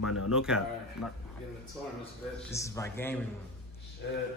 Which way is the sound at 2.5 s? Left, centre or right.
Centre.